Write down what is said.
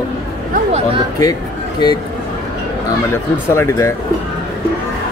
ಒಂದು ಕೇಕ್, ಆಮೇಲೆ fruit salad ಇದೆ.